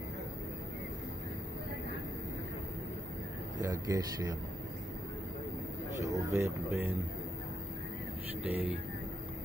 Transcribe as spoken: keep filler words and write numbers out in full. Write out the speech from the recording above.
זה הגשר שעובר בין שתי.